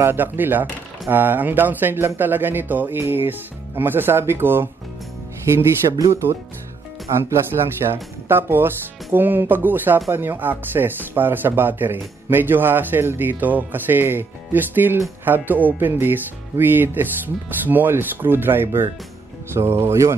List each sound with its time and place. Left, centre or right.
0.0 s speech: right
7.1 s speech: right